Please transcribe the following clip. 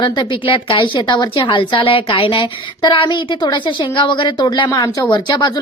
पिकल्यात, काय शेतावरची हालचाल आहे, काय नाही. तर आम्ही इथे थोड्याशा शेंगा वगैरे तोडल्या. मग आमच्या वरच्या बाजूला.